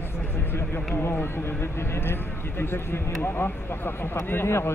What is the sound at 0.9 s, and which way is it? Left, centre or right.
Speech, left.